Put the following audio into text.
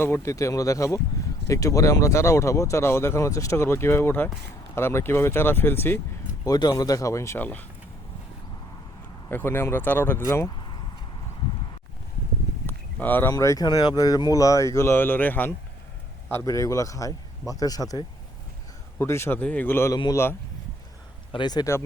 পরবর্তীতে আমরা দেখাবো। একটু পরে আমরা চারা উঠাবো, চারাও দেখানোর চেষ্টা করবো কীভাবে ওঠায় আর আমরা কীভাবে চারা ফেলছি ওইটা আমরা দেখাবো ইনশাআল্লাহ। এখনই আমরা চারা উঠাতে যাবো। আর আমরা এখানে আপনার যে মূলা, এগুলো হলো রেহান, আরবিরা এগুলো খায় ভাতের সাথে, রুটির সাথে। এগুলো হলো মূলা। আর এই সাইডে।